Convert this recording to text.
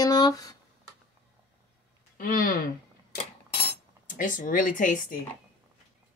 Enough. It's really tasty.